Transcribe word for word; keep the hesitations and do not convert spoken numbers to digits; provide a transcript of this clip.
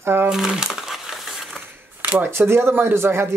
Um, right, so the other motors I had the